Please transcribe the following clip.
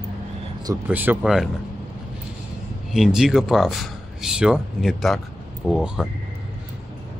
Тут все правильно. Индиго прав. Все не так плохо.